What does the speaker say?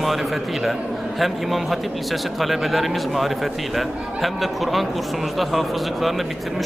Marifetiyle, hem İmam Hatip Lisesi talebelerimiz marifetiyle, hem de Kur'an kursumuzda hafızlıklarını bitirmiş.